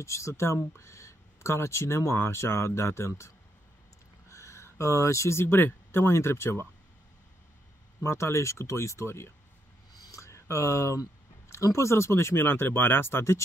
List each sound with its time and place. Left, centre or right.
0.0 s speech: left
8.0 s speech: left
10.1 s a sound: left
11.5 s speech: left